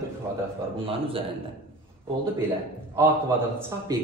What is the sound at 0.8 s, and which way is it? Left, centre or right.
Speech, centre.